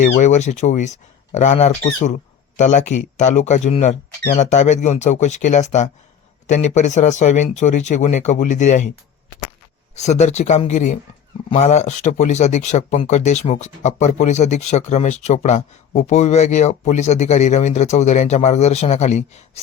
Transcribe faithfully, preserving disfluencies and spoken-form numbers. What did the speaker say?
वय वर्षे चोवीस, राहणार कुसूर तलाकी, तालुका जुन्नर यांना ताब्यात घेऊन चौकशी केली असता त्यांनी परिसरात सोयाबीन चोरीचे गुन्हे कबुली दिले आहे. सदरची कामगिरी महाराष्ट्र पोलीस अधीक्षक पंकज देशमुख, अप्पर पोलीस अधीक्षक रमेश चोपडा, उपविभागीय पोलीस अधिकारी रवींद्र चौधरी यांच्या मार्गदर्शनाखाली.